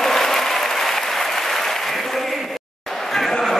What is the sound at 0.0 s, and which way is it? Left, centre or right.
Applause, centre.